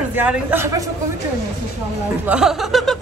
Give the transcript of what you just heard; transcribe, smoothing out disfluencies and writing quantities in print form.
Yani Alper çok komik görünüyorsun şu an montla.